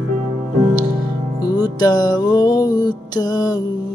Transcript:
歌を歌う。